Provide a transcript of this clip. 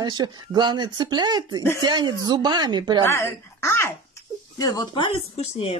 Еще, главное, цепляет и тянет зубами прям. Нет, вот палец вкуснее.